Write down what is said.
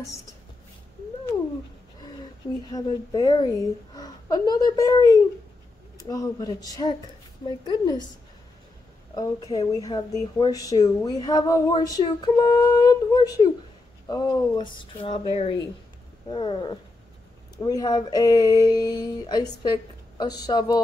No. We have a berry. Another berry. Oh, what a check. My goodness. Okay, we have the horseshoe. We have a horseshoe. Come on, horseshoe. Oh, a strawberry. We have a ice pick, a shovel.